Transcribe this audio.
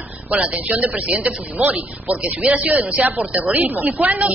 con la atención del presidente Fujimori, porque si hubiera sido denunciada por terrorismo. ¿Y cuándo?